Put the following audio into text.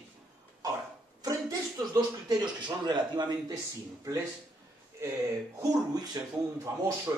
Ahora, frente a estos dos criterios que son relativamente simples, Hurwicz fue un famoso